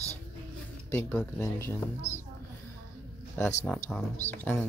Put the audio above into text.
Big Book of Engines. That's not Thomas. And then